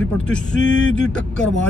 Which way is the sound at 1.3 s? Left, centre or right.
Left.